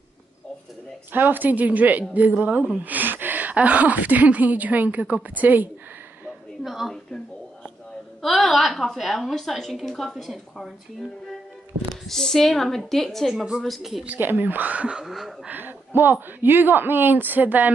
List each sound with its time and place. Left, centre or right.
1.1 s a woman's voice: right
6.6 s a woman's voice: centre
8.2 s a woman's voice: centre
12.1 s a woman's voice: centre
14.2 s speech: right
15.0 s a woman's voice: centre
15.5 s speech: right